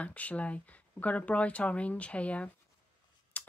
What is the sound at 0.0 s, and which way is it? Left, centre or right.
Speech, left.